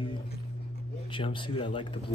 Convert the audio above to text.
Jumpsuit, I like the blue.